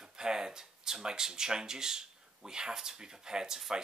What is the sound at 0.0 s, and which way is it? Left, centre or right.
Speech, centre.